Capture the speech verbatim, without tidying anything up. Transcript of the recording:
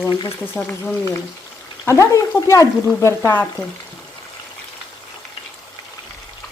аби сте розуміли. А далі їх опять буду обертати.